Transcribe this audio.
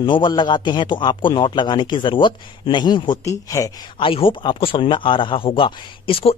No बल लगाते हैं तो आपको नॉट लगाने की जरूरत नहीं होती है। I hope आपको समझ में आ रहा होगा। इसको।